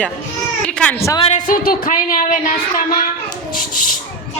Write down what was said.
ખાન, સવારે શું તું ખાઈને આવે નાસ્તામાં?